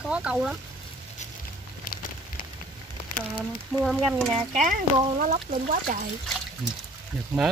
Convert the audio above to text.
Khó câu lắm. Mưa lâm găm vậy nè, cá gô nó lóc lên quá trời. Được mớ.